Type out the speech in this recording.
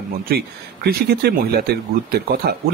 মন্ত্রী। কৃষিক্ষেত্রে মহিলাদের গুরুত্বের কথা।